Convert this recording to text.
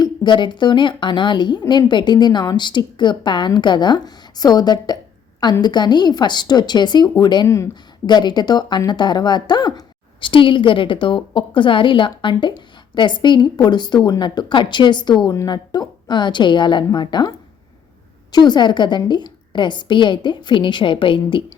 గరిటతోనే అనాలి. నేను పెట్టింది non stick pan కదా, సో that అందుకని ఫస్ట్ వచ్చేసి వుడెన్ గరిటెతో అన్న తర్వాత స్టీల్ గరిటెతో ఒక్కసారి ఇలా అంటే రెసిపీని పొడుస్తూ ఉన్నట్టు, కట్ చేస్తూ ఉన్నట్టు చేయాలన్నమాట. చూసారు కదండి, రెసిపీ అయితే ఫినిష్ అయిపోయింది.